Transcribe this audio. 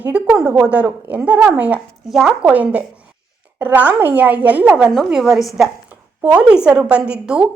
ಹಿಡ್ಕೊಂಡು ಹೋದರು ಎಂದ ರಾಮಯ್ಯ. ಯಾಕೋ ಎಂದೆ. ರಾಮಯ್ಯ ಎಲ್ಲವನ್ನೂ ವಿವರಿಸಿದ. ಪೊಲೀಸರು ಬಂದಿದ್ದು.